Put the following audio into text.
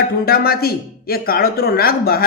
ઠૂંઠામાંથી એ કાળોતરો નાગ બહાર.